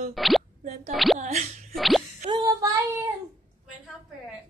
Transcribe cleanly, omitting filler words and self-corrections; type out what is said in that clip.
Berantakan. Lu ngapain? Main HP.